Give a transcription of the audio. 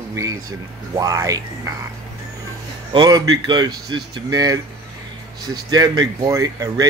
Reason why not. Oh, because systemic boy.